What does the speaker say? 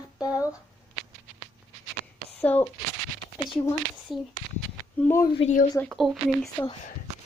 Bell. So if you want to see more videos like opening stuff.